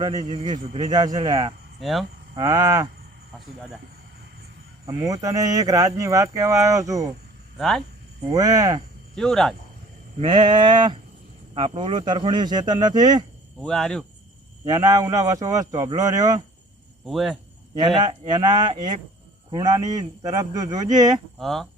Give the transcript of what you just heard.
ની જિંદગી સુધરી જશે લ્યા. એમ? હા. હાસુ દાદા. હું તને એક રાજની વાત કહેવા આવ્યો છું. રાજ? ઓવે. કેવું રાજ? મેં આપણું ઓલું તરખુણિયું શેતર નથી? હુવે, આર્યું. એના ઉના વસોવસ ધોબલો રહ્યો. હુવે. એના એક ખૂણાની તરફ જો જોજે. હા.